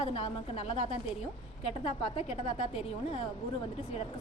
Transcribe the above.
அது நமக்கு நல்லதாக தான் தெரியும், கெட்டதாக பார்த்தா கெட்டதாக தான் தெரியும்னு குரு வந்துட்டு சீடருக்கு.